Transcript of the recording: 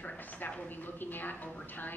Metrics that we'll be looking at over time.